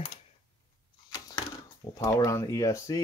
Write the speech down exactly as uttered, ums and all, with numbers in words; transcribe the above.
We'll power on the E S C.